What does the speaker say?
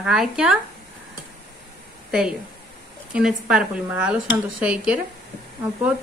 Παγάκια. Τέλειο. Είναι έτσι πάρα πολύ μεγάλο, σαν το shaker. Οπότε.